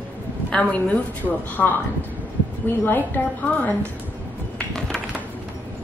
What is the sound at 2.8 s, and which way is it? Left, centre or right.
Speech, left.